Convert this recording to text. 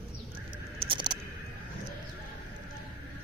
(no speech)